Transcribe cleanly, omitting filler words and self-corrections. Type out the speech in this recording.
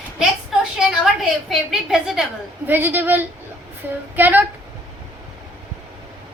Next question, আমার favourite vegetable? Vegetable carrot.